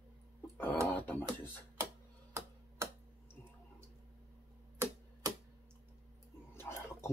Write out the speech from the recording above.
아따 맛있어.